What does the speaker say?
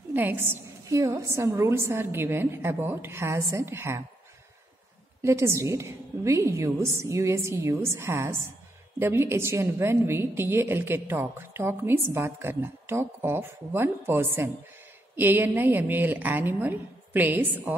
Next, here some rules are given about has and have. Let us read. We use, USE use, has, WHEN when we, TALK talk. Talk means baat karna. Talk of one person. ANIMAL animal, place or